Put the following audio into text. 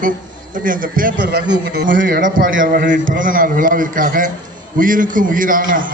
தம்பி அந்த பேப்பர் ரகு மிக எடப்பாடி அவர்களின் பிறந்த நாள் விழாவிற்காக உயிருக்கும் உயிரான.